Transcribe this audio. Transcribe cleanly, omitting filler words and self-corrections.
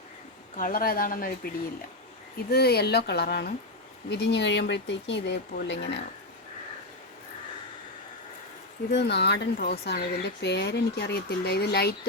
Colour ഏതാണെന്നൊരു പിടിയില്ല. ഇത് yellow കളറാണ്. വിരിഞ്ഞ് കഴിയുമ്പോഴത്തേക്കും ഇതേപോലെ ഇങ്ങനെ ആവും. ഇത് നാടൻ റോസാണ്. ഇതിന്റെ പേരെനിക്കറിയത്തില്ല. ഇത് ലൈറ്റ്